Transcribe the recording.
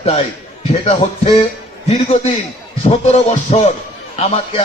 তাই সেটা হচ্ছে দীর্ঘদিন 17 বছর আমাকে।